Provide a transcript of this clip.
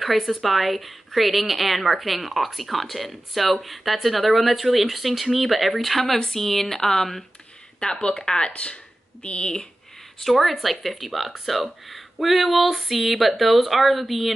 Crisis by creating and marketing OxyContin. So that's another one that's really interesting to me, but every time I've seen that book at the store, it's like 50 bucks. So we will see, but those are the